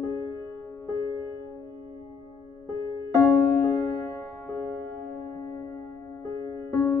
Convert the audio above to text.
(no speech)